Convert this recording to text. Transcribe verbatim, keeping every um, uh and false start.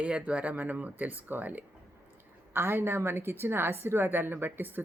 ద్వారా మనము తెలుసుకోవాలి. ఆయన మనకిచ్చిన ఆశీర్వాదాలను బట్టి.